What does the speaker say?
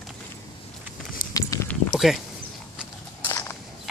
Okay.